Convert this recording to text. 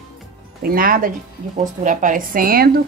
Tem nada de costura aparecendo.